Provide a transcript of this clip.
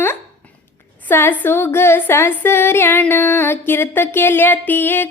सासू ग सासऱ्यान कीर्त केल्या ती.